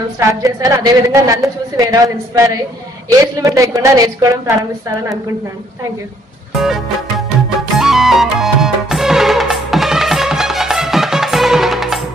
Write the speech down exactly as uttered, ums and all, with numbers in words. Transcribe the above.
Start చేశాను. అదేవిధంగా నన్ను చూసి వేరే వాళ్ళు ఇన్స్పైర్ అయ్యి ఏజ్ లిమిట్ లేకుండా నేర్చుకోవడం ప్రారంభిస్తారని అనుకుంటున్నాను. Thank you.